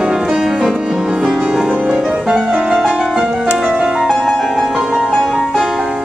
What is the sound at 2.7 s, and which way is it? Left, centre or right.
Music, centre.